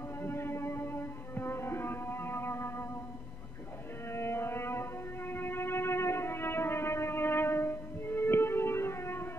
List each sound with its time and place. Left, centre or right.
0.2 s music: left
4.1 s music: left